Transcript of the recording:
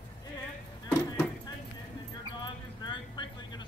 If they're paying attention, then your dog is very quickly going to